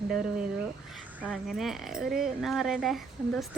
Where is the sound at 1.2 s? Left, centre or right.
Centre.